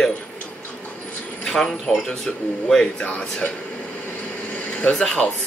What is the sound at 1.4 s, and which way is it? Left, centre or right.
Speech, centre.